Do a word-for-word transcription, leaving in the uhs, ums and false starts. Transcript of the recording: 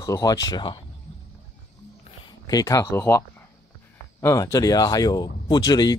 荷花池哈，可以看荷花。嗯，这里啊还有布置了一。